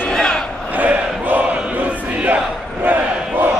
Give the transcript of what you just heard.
Революція!